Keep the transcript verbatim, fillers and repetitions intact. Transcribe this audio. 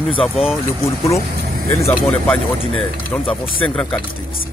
Nous avons le bolokolo et nous avons le pagne ordinaire. Donc nous avons cinq grandes qualités ici.